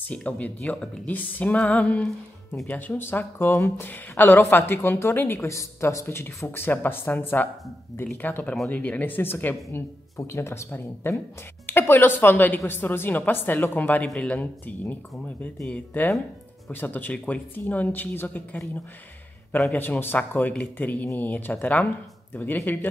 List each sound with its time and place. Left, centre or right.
0.0 s a woman's voice: centre
2.0 s speech: centre
2.7 s a woman's voice: left
19.7 s a woman's voice: left